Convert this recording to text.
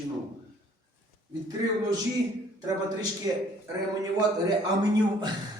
Відкрив ножі, треба трішки реамінювати.